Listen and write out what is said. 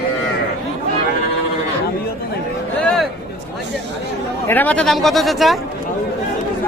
এটা বাচ্চার দাম কত চাচা?